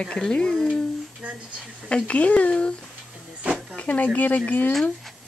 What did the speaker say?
Hello. A goo. Can I get a goo?